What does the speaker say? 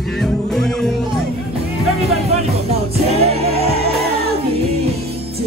Everybody, Now tell me.